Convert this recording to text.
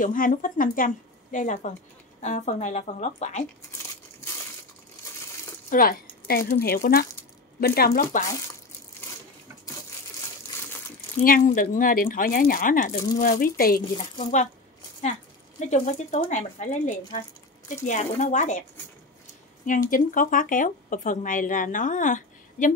Dụng hai nút phích 500. Đây là phần này là phần lót vải. Rồi, đây thương hiệu của nó. Bên trong lót vải. Ngăn đựng điện thoại nhỏ nhỏ nè, đựng ví tiền gì nè, vân vân. Ha. Nói chung cái chiếc túi này mình phải lấy liền thôi. Chất da của nó quá đẹp. Ngăn chính có khóa kéo và phần này là nó giống.